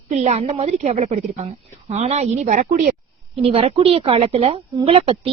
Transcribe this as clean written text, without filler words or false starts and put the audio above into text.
இல்ல, அந்த மாதிரி கேவலப்படுத்திருப்பாங்க. ஆனா இனி வரக்கூடிய காலத்துல உங்களை பத்தி.